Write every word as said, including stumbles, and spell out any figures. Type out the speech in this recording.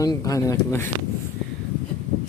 Kaynaklı.